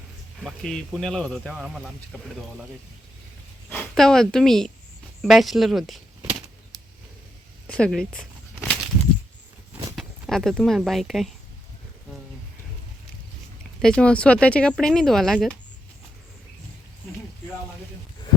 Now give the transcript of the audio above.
बाकी पुण्याला होतो तेव्हा आम्हाला आमचे कपडे धुवावं लागायचे. तेव्हा तुम्ही बॅचलर होती सगळीच. आता तुम्हाला बाईक आहे, त्याच्यामुळे स्वतःचे कपडे नाही धुवा लागत. पिळावं लागत.